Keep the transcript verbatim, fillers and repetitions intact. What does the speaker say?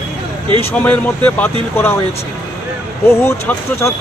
এই সময়ের মধ্যে বাতিল করা হয়েছে। বহু ছাত্রছাত্রী।